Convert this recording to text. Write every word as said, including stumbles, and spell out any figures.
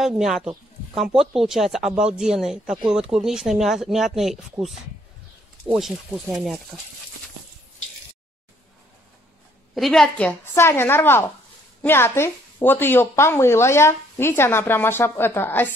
Мяту. Компот получается обалденный. Такой вот клубнично-мятный вкус. Очень вкусная мятка. Ребятки, Саня нарвал мяты. Вот ее помыла я. Видите, она прям аж это,